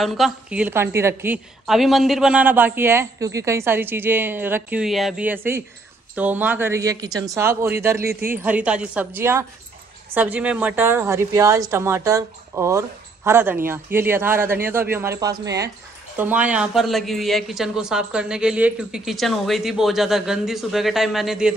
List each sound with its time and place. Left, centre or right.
0.0 s a woman's voice: centre
8.0 s speech: right
8.4 s a woman's voice: centre